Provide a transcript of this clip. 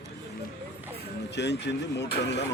చేయించింది 3 టన్నుల.